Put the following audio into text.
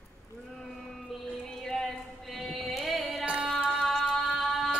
Mi vida entera.